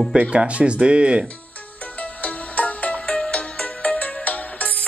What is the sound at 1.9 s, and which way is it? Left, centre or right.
Music, left.